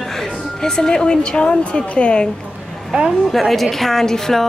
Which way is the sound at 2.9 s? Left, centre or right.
Right.